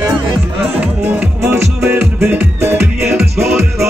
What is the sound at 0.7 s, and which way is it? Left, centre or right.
Music, right.